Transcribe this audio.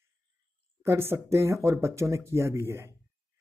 कर सकते हैं और बच्चों ने किया भी है।